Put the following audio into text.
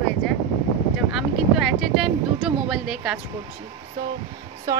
হয়ে যায়। আমি কিন্তু at a time দুটো মোবাইল দিয়ে কাজ করছি, সো।